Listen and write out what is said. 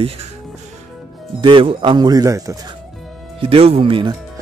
देव आंघोळीला येतात. ही देवभूमी आहे ना.